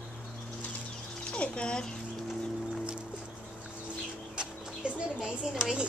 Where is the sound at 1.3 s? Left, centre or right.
Centre.